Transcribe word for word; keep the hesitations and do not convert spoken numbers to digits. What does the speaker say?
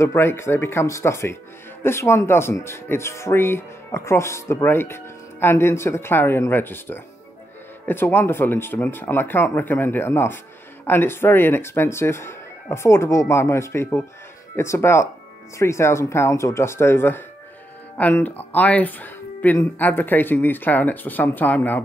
The break, they become stuffy. This one doesn't. It's free across the break and into the clarion register. It's a wonderful instrument and I can't recommend it enough. And it's very inexpensive, affordable by most people. It's about three thousand pounds or just over. And I've been advocating these clarinets for some time now.